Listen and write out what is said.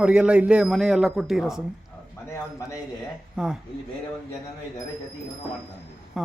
ಅವರಿಗೆಲ್ಲ ಇಲ್ಲೇ ಮನೆ ಎಲ್ಲ ಕೊಟ್ಟಿರ ಸ್ವಾಮಿ? ಮನೆ, ಅವನ ಮನೆ ಇದೆ. ಇಲ್ಲಿ ಬೇರೆ ಒಂದು ಜನನೂ ಇದ್ದಾರೆ, ಜೊತೆಗೆ ಇವನು ಮಾಡ್ತಾನೆ.